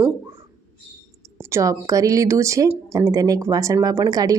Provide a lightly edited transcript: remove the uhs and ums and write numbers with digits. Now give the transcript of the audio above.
Chop કરી લીધું છે અને તેને એક વાસણમાં પણ કાઢી.